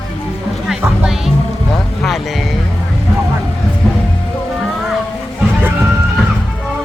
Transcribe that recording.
ถ่ายรูปไหม ฮะถ่ายแล้ว